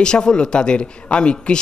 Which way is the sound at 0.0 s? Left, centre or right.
Left.